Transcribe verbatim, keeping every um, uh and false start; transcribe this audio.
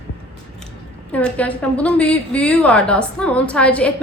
Evet, gerçekten bunun büyüğü, büyüğü vardı aslında ama onu tercih etmedim.